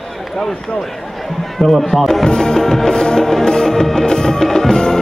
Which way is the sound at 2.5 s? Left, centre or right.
Centre.